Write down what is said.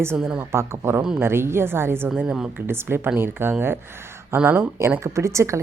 வந்து நம்ம பார்க்க போகிறோம். நிறைய சாரீஸ் வந்து நமக்கு டிஸ்பிளே பண்ணியிருக்காங்க. ஆனாலும் எனக்கு பிடிச்ச.